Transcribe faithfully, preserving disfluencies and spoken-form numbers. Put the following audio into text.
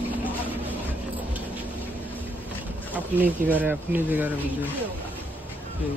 अपनी जिगर है, अपनी जिगर है।